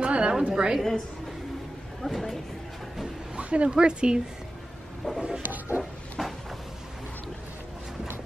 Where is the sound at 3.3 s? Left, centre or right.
Right.